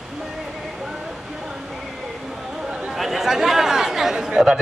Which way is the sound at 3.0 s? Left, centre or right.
Centre.